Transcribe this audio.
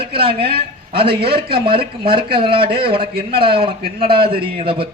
மறுக்கிறாங்க. அதை ஏற்க மறுக்கிறடா டே, உனக்கு என்னடா தெரியும் இதை பத்தி?